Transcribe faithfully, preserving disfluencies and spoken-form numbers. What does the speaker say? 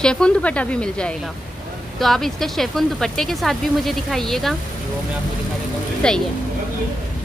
Chiffon दुपट्टा भी मिल जाएगा, तो आप इसका शेफून दुपट्टे के साथ भी मुझे दिखाइएगा। वो मैं आपको दिखा देता हूँ। सही है।